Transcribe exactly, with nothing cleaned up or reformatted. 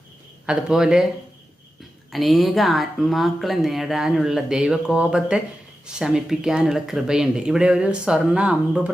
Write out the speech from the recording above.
അതുപോലെ അനേക ആത്മാക്കളെ നേടാനുള്ള ദൈവകോപത്തെ ശമിപ്പിക്കാനുള്ള കൃപയുണ്ട്. ഇവിടെ ഒരു സ്വർണ്ണ അമ്പ്.